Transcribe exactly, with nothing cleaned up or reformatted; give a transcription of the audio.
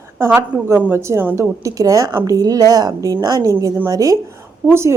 Hot glue come வச்சு நான் வந்து ஒட்டிக்கிறேன். அப்படி இல்லை அப்படின்னா நீங்கள் இது மாதிரி ஊசி.